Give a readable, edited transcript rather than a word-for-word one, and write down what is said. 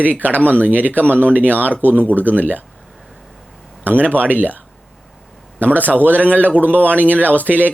കടം വന്ന് ഞെരുക്കം വന്നുകൊണ്ട് ഇനി ആർക്കും ഒന്നും കൊടുക്കുന്നില്ല. അങ്ങനെ പാടില്ല. നമ്മുടെ സഹോദരങ്ങളുടെ കുടുംബമാണ് ഇങ്ങനൊരു അവസ്ഥയിലേക്ക്.